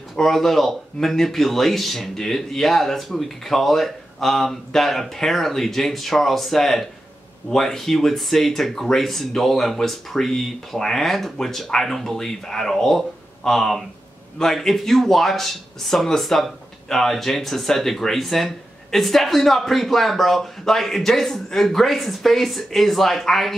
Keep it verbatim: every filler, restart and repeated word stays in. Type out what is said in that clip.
Or a little manipulation, dude. Yeah, that's what we could call it. Um, that apparently James Charles said what he would say to Grayson Dolan was pre-planned, which I don't believe at all. Um, like, if you watch some of the stuff uh, James has said to Grayson, it's definitely not pre-planned, bro. Like, Jason, uh, Grayson's face is like, I need